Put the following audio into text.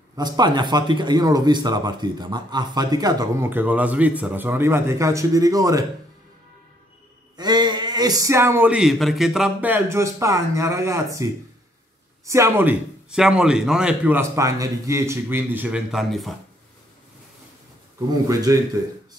La Spagna ha faticato, io non l'ho vista la partita, ma ha faticato comunque con la Svizzera, sono arrivati ai calci di rigore e siamo lì, perché tra Belgio e Spagna, ragazzi, siamo lì, siamo lì, non è più la Spagna di 10, 15, 20 anni fa. Comunque, gente,